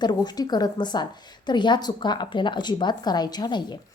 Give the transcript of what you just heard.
गोष्टी करत नसाल तर ह्या चुका आपल्याला अजिबात करायच्या नाही आहे.